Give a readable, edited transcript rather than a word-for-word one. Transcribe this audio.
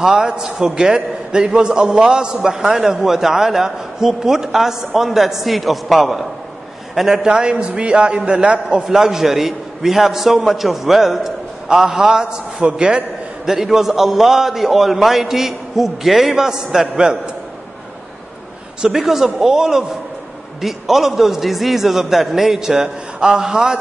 Hearts forget that it was Allah subhanahu wa ta'ala who put us on that seat of power. And at times we are in the lap of luxury, we have so much of wealth, our hearts forget that it was Allah the Almighty who gave us that wealth. So because of all of those diseases of that nature, our hearts